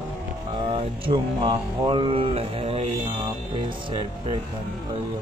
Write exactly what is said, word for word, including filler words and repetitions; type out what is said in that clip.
जो माहौल है यहाँ पे सेट पे घर पर, ये।